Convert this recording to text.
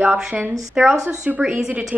options. They're also super easy to take